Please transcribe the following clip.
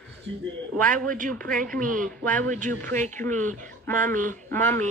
Why would you prank me? Why would you prank me? Mommy, mommy.